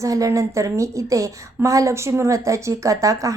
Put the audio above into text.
झाल्यानंतर मी इथे महालक्ष्मी व्रताची कथा.